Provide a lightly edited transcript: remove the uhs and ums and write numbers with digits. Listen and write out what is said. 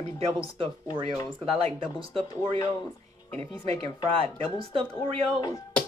Be double stuffed Oreos, because I like double stuffed Oreos. And if he's making fried double stuffed Oreos,